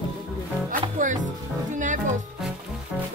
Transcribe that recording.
Of course, put in a bus.